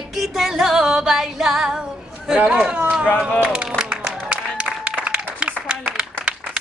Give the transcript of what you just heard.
Quiten lo bailao. Bravo. Bravo. And just finally,